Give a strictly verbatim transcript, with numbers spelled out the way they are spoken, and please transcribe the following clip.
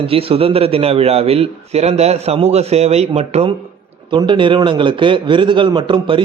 சுதந்திர தின விழாவில் சிறந்த சமூக சேவை மற்றும் தொண்டு நிறுவனங்களுக்கு விருதுகள் மற்றும் பரிசு.